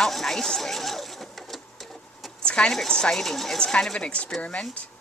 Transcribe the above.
Out nicely. It's kind of exciting. It's kind of an experiment.